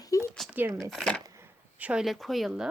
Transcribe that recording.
Hiç girmesin. Şöyle koyalım.